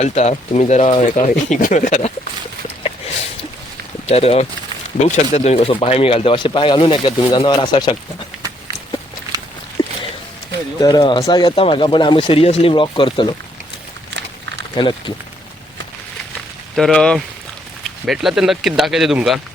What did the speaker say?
घालता, तुम्ही जरा एका इग्नोर करा. तर बघू शकता तुम्ही कसं पाय मी घालतो. असे पाय घालू नका तुम्ही, जनावर असा शकता. तर असा घेता म्हाका, पण आमी सिरियसली ब्लॉग करतलो हे नक्की. तर भेटला तर नक्कीच दाखयते तुमका.